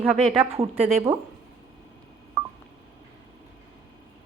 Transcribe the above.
এইভাবে এটা ফুটতে দেব।